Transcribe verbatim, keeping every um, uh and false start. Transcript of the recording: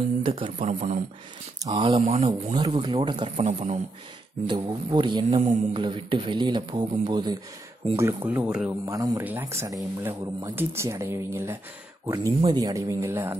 ஆழ்ந்து கற்பனை பண்ணணும், ஆழமான உணர்வுகளோட கற்பனை பண்ணணும். இந்த ஒவ்வொரு எண்ணமும் உங்களை விட்டு வெளியில் போகும்போது உங்களுக்குள்ள ஒரு மனம் ரிலாக்ஸ் அடையும்ல, ஒரு மகிழ்ச்சி அடைவீங்கள்ல, ஒரு நிம்மதி அடைவீங்கள்ல.